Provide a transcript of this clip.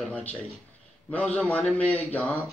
करना चाहिए। मैं उस ज़माने में यहाँ।